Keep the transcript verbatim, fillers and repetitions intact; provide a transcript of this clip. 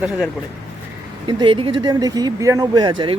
হাজার করে। কিন্তু এদিকে যদি আমি দেখি বিরানব্বই হাজার।